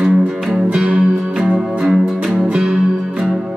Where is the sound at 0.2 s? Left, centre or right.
Centre.